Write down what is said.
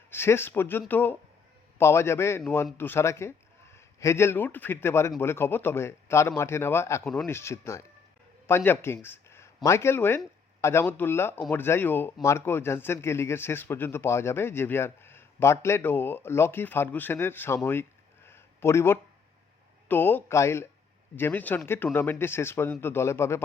শেষ পর্যন্ত পাওয়া যাবে নুয়ান তুষারাকে। হেজেলউড ফিরতে পারেন বলে খবর, তবে তার মাঠে নেওয়া এখনও নিশ্চিত নয়। Punjab Kings: Michael when, Azmatullah Omarzai O Marco জ্যানসেনকে লিগের শেষ পর্যন্ত পাওয়া যাবে। জেভিয়ার বার্টলেট ও লকি ফার্গুসনের সাময়িক পরিবর্ত কাইল জেমিসনকে টুর্নামেন্টের শেষ পর্যন্ত দলে পাবে।